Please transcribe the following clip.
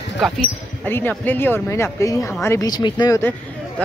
काफ़ी अली ने अपने लिए और मैंने अपने लिए, हमारे बीच में इतना ही होता है। तो।